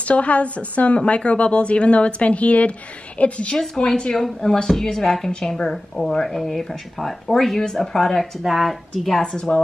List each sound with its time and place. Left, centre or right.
0.0 s a woman's voice: left
3.5 s a woman's voice: centre